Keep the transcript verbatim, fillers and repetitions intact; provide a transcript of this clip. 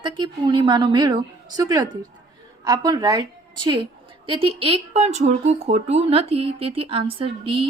કાર્તકી પૂર્ણિમાનો મેળો શુક્લતીર્થ. આ પણ રાઈટ છે. તેથી એક પણ જોડકું ખોટું નથી. તેથી આન્સર ડી.